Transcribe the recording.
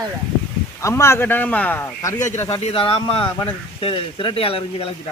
அம்மா கேட்டாங்கம்மா கறி காய்ச்சிற சட்டியை தர அம்மா சிரட்டையால் எறிஞ்சு விளைச்சிட்டா.